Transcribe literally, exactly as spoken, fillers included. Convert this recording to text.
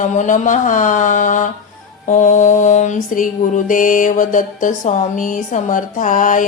नमो नमः. ओम श्री गुरुदेव दत्त स्वामी समर्थाय.